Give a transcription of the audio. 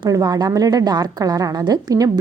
അപ്പോൾ വാടാമല്ലിയുടെ ഡാർക്ക് കളറാണത്. പിന്നെ.